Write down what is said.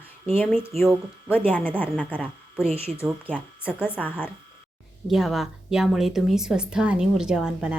नियमित योग व ध्यानधारणा करा. पुरेशी झोप घ्या. सकस आहार घ्यावा. यामुळे तुम्ही स्वस्थ आणि ऊर्जावान बनाल.